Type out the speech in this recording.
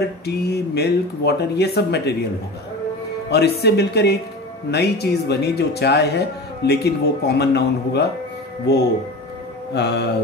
Tea, milk, water, ये सब material होगा। और इससे मिलकर एक नई चीज बनी जो चाय है, लेकिन वो कॉमन नाउन होगा, वो।